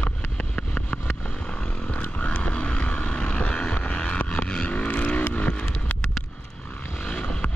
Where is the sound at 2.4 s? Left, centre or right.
Left.